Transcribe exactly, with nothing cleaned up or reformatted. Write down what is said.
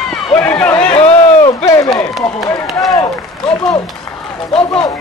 Oh, baby! Lobo! Lobo!